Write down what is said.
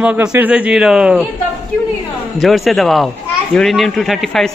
को फिर से जीरो। जोर से दबाओ। यूरेनियम 235।